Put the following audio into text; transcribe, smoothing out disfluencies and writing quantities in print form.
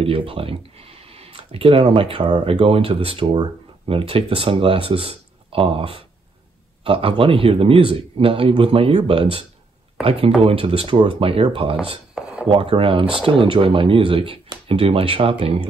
Radio playing. I get out of my car, I go into the store, I'm going to take the sunglasses off. I want to hear the music. Now, with my earbuds, I can go into the store with my AirPods, walk around, still enjoy my music, and do my shopping.